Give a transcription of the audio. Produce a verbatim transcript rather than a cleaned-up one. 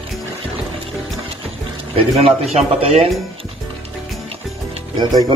Pwede na natin siyang patayin. Pinatay ko.